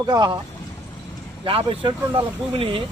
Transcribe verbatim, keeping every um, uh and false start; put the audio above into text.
ఒక యాభై సెంట్లు ఉండాల భూమిని.